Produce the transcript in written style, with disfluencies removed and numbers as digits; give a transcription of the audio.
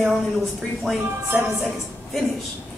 Down and it was 3.7 seconds finish.